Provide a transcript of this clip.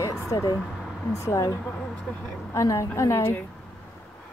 It's steady and slow. I know, but I want to go home. I know, I know. You do.